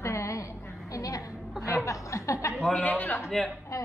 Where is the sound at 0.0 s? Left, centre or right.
Left.